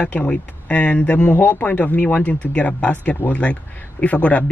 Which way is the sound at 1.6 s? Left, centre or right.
Left.